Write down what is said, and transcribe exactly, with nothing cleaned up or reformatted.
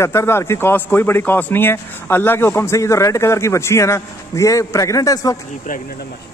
पचहत्तर हज़ार की कॉस्ट कोई बड़ी कॉस्ट नहीं है अल्लाह के हुक्म से। ये जो रेड कलर की बच्ची है ना, ये प्रेग्नेंट है इस वक्त? जी, प्रेग्नेंट है।